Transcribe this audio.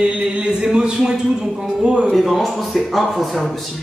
Les émotions et tout, donc en gros. Et vraiment, je pense que c'est impossible.